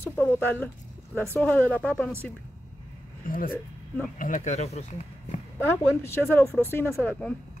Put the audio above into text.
Eso para botarla. Las hojas de la papa no sirven. No. No le quedará Eufrosina. Ah, bueno, pues ya se la Eufrosina se la come.